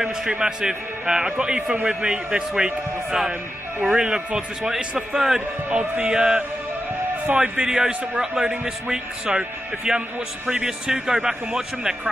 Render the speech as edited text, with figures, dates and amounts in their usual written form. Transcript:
Street Massive. I've got Ethan with me this week. We're really looking forward to this one. It's the third of the 5 videos that we're uploading this week, so if you haven't watched the previous two, go back and watch them. They're